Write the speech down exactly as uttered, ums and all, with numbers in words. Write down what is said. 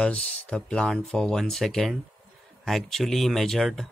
The plant for one second. I actually measured